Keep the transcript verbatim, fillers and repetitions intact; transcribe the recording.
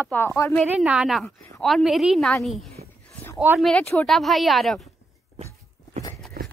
पापा और मेरे नाना और मेरी नानी और मेरा छोटा भाई आरव।